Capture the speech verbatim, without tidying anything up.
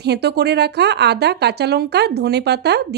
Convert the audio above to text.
থেঁতো করে রাখা আদা, কাঁচা লঙ্কা, ধনে পাতা।